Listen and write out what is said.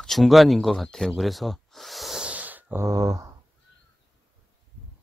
중간인 것 같아요. 그래서